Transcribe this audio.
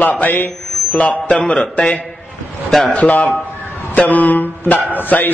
លាប់អីធ្លាប់ទឹមរទេះតែធ្លាប់ទឹមដឹកស្អី។